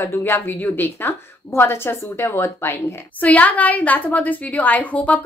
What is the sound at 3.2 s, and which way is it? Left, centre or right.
A woman's voice, left.